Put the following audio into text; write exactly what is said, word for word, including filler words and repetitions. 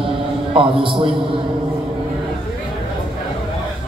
Obviously.